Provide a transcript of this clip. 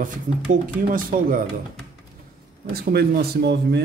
Ela fica um pouquinho mais folgada, ó. Mas como ele não se movimenta,